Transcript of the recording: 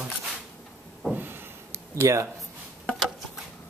Yeah.